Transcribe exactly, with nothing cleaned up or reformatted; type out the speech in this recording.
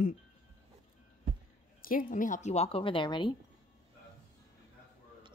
Here, let me help you walk over there. Ready?